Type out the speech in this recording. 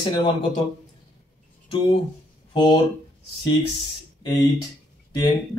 এর মান কত? 2, 4, 6, 8, 10।